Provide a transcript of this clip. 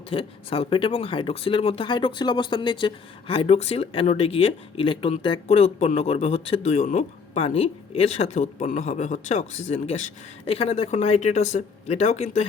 Sulphate এবং হাইড্রোক্সিলের মধ্যে hydroxyl অবস্থান নিচে, হাইড্রোক্সিল অ্যানোডে গিয়ে ইলেকট্রন ত্যাগ করে উৎপন্ন করবে হচ্ছে দুই অণু পানি, এর সাথে উৎপন্ন হবে হচ্ছে অক্সিজেন গ্যাস। এখানে দেখো নাইট্রেট আছে, এটাও কিন্তু।